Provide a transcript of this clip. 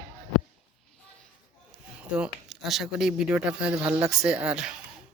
তো আশা করি ভিডিওটা আপনাদের ভালো লাগছে। আর।